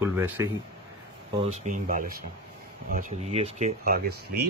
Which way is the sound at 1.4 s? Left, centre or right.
Right.